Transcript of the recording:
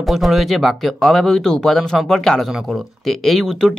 প্রশ্ন রয়েছে, বাক্যে অব্যবহৃত উপাদান সম্পর্কে আলোচনা করো। তো এই উত্তরটি।